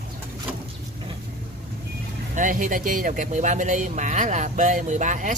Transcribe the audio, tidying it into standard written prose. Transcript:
Đây, Hitachi đầu kẹp 13mm, mã là B13S.